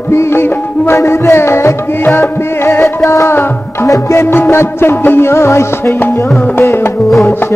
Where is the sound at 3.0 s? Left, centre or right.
Left.